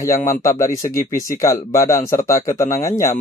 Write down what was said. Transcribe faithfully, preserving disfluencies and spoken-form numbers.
Yang mantap dari segi fisikal, badan serta ketenangannya.